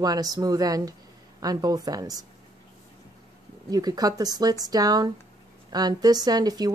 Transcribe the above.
Want a smooth end on both ends. You could cut the slits down on this end if you